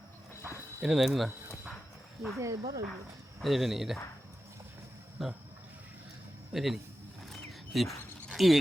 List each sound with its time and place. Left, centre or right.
0.8 s speech: centre
2.4 s speech: right
3.4 s speech: centre
5.2 s speech: centre
6.5 s speech: centre
7.3 s a sound: centre